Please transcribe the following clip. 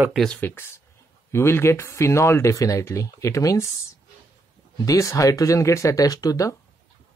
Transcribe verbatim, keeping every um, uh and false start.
Is fixed. You will get phenol definitely. It means this hydrogen gets attached to the